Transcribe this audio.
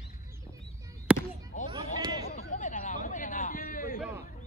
おっと、米だな、米だな。